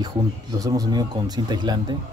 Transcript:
Y los hemos unido con cinta aislante.